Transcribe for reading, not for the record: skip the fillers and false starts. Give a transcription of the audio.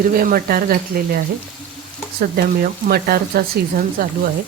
हिरवे मटार घातलेले आहेत. सध्या मटारचा सीझन चालू आहे.